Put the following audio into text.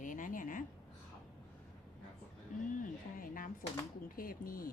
เลยนะเนี่ยนะ ครับ น้ำฝน อืมใช่น้ำฝนกรุงเทพนี่